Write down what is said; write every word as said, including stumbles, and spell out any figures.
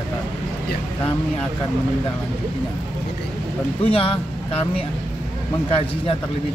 Ya. Kami akan menindaklanjutinya. Tentunya kami mengkajinya terlebih.